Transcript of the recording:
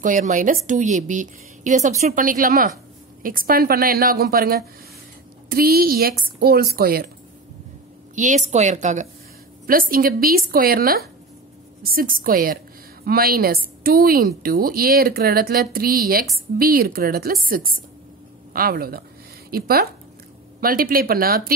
Square minus 2ab. இதை substitute பண்ணிக்கலாமா? Expand பண்ணா என்ன ஆகும் பாருங்க. 3x whole square a ஸ்கொயருக்காக plus இங்க b ஸ்கொயர்னா 6 square minus 2 into a இருக்கிற இடத்துல 3x, b இருக்கிற இடத்துல 6. அவ்வளவுதான். இப்ப மல்டிப்ளை பண்ணா 3.